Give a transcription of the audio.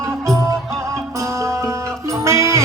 แม่